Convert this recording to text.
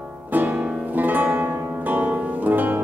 (no speech)